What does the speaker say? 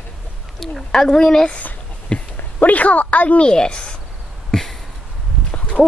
Ugliness? What do you call ugliness?